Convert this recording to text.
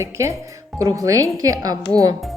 Таке кругленьке або